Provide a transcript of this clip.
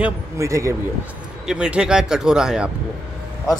हैं, मीठे के भी है। ये मीठे का एक कटोरा है आपको। और।